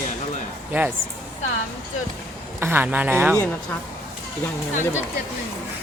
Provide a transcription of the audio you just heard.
Yes. 3 จุด อาหารมาแล้ว เอเลี่ยนชัดๆยังไม่ได้บอก 3.71